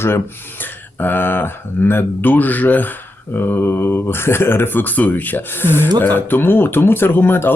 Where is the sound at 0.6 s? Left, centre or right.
Left.